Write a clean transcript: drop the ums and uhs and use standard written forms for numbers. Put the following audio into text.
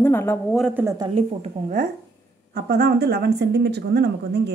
வந்து நல்லா ஓரத்தில் தள்ளி போட்டுக்கோங்க. அப்போ தான் வந்து 11 சென்டிமீட்டருக்கு வந்து நமக்கு வந்து இங்கே.